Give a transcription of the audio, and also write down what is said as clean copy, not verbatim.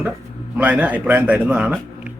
നമ്മളതിന് അഭിപ്രായം തരുന്നതാണ്.